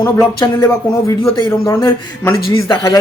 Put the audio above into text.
কোনো ব্লগ চ্যানেলে বা কোনো ভিডিওতে এরকম ধরনের মানে জিনিস দেখা যায়।